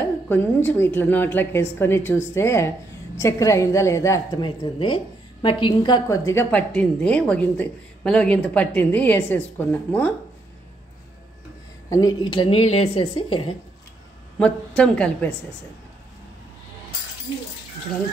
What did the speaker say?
కొంచెం ఇట్లా నోట్లోకి వేసుకొని చూస్తే చక్కెర అయిందా లేదా అర్థమవుతుంది. మాకు ఇంకా కొద్దిగా పట్టింది, ఒగింత మళ్ళీ ఒగింత పట్టింది, వేసేసుకున్నాము. అన్నీ ఇట్లా నీళ్ళు వేసేసి మొత్తం కలిపేసేసేది. ఇప్పుడు.